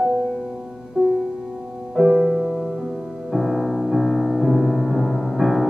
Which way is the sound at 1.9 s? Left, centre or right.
Centre.